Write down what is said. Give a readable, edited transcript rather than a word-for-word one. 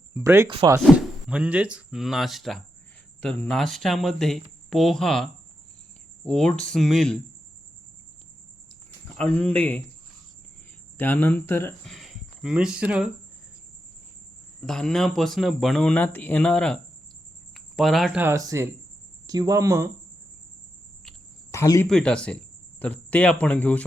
Breakfast म्हणजेच नाश्ता. तर नाश्त्यामध्ये पोहा, ओट्स मील, अंडे, त्यानंतर मिश्र धान्यापासून बनवण्यात येणारा पराठा असेल किंवा मग थालीपीठ असेल, तर ते आपण घेऊ शकतो.